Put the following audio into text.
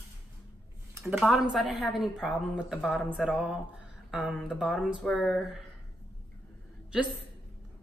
The bottoms, I didn't have any problem with the bottoms at all. The bottoms were just